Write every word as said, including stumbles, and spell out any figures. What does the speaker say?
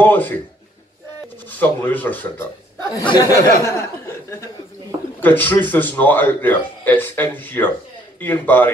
Policy. Some loser said that. The truth is not out there. It's in here. Ian Barry.